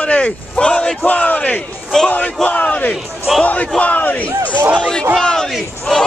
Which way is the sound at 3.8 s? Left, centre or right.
Left.